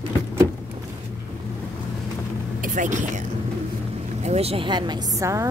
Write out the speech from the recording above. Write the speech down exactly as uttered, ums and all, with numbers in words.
If I can. I wish I had my saw.